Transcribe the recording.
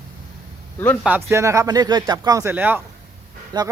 รุ่นปราบเซียนนะครับ อันนี้คือจับกล้องเสร็จแล้ว แล้วก็